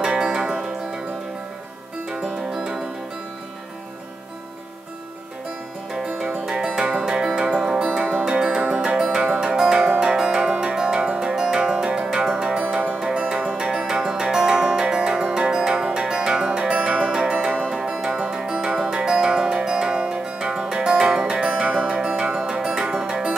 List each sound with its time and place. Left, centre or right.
0.0 s music: centre
2.2 s music: centre
6.6 s music: centre
7.8 s music: right
12.6 s music: right
17.9 s music: centre
18.5 s music: right